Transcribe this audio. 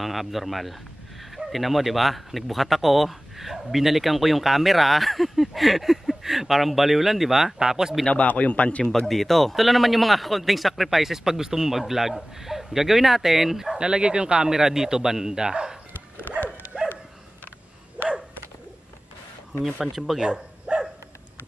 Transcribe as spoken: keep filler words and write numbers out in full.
Mga abnormal. Tingnan mo, di ba? Nagbuhat ako, binalikan ko yung camera. Parang baliw lang, di ba? Tapos binaba ko yung punching bag dito. Ito lang naman yung mga konting sacrifices pag gusto mo mag-vlog. Gagawin natin, lalagay ko yung camera dito banda. Yun yung punching bag yun.